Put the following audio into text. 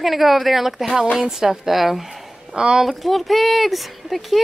We're gonna go over there and look at the Halloween stuff though. Oh, look at the little pigs. They're cute.